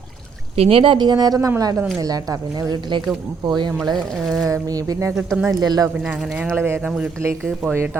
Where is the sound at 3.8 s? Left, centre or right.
Centre.